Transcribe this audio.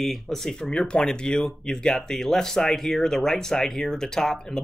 Let's see, from your point of view, you've got the left side here, the right side here, the top and the